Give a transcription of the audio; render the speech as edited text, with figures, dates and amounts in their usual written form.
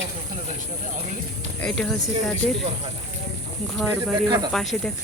এটা হচ্ছে তাদের ঘর বাড়ি এবং পাশে দেখা।